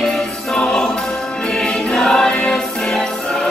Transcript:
Міняє все.